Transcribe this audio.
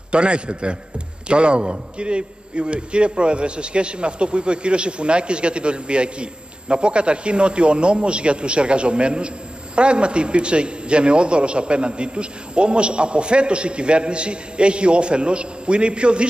Τον έχετε. Το λόγο. Κύριε Πρόεδρε, σε σχέση με αυτό που είπε ο κύριος Σιφουνάκης για την Ολυμπιακή, να πω καταρχήν ότι ο νόμος για τους εργαζομένους πράγματι υπήρξε γενναιόδωρος απέναντί τους, όμως από φέτος η κυβέρνηση έχει όφελος που είναι η πιο δύσκολη.